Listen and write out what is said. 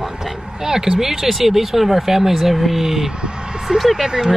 Long time. Yeah, because we usually see at least one of our families every... It seems like every